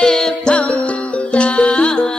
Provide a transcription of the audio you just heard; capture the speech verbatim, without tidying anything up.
ဖောင်းလာ။